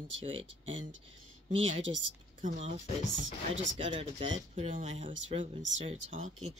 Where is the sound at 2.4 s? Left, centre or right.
Right.